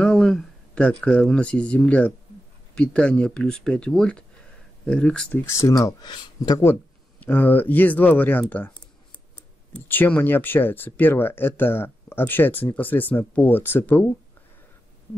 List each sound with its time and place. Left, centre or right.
0.0 s speech: centre
5.4 s speech: left
5.9 s speech: left
7.2 s speech: left
9.8 s speech: left